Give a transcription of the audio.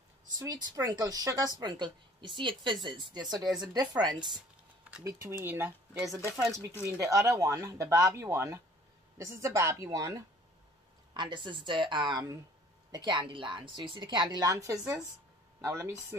Sweet sprinkle, sugar sprinkle. You see it fizzes. So there's a difference between the other one, the Barbie one. This is the Barbie one, and this is the Candyland. So you see the Candyland fizzes. Now let me smell.